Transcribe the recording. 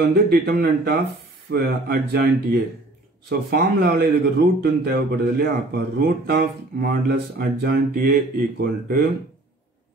வந்து determinant of adjoint A. So ஃபார்முலாவில் இதுக்கு ரூட்டுன்னு தேவைப்படுது இல்லையா? அப்போ root of modulus adjoint A equal to